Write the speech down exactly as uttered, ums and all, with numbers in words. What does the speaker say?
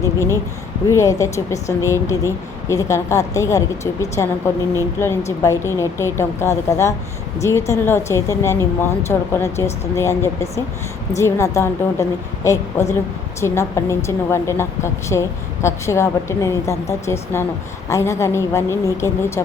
విని వీడియో అయితే చూపిస్తుంది. ఏంటిది ఇది కనుక అత్తయ్య గారికి చూపించాను అనుకో, నిన్ను ఇంట్లో నుంచి బయటికి నెట్టేయటం కాదు కదా, జీవితంలో చైతన్యాన్ని మొహం చూడకుండా చేస్తుంది అని చెప్పేసి జీవనతో అంటూ ఉంటుంది. ఏ వదులు, చిన్నప్పటి నుంచి నువ్వంటే నాకు కక్షే కక్ష కాబట్టి నేను ఇదంతా చేస్తున్నాను, అయినా కానీ ఇవన్నీ నీకెందుకు చెప్ప.